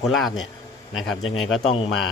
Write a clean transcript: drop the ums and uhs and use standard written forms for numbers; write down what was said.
คราชเนี่ยนะครับยังไงก็ต้องมา